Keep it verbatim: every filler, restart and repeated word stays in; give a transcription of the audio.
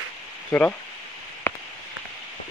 Sura?